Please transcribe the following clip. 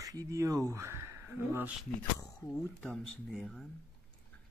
Video was niet goed, dames en heren.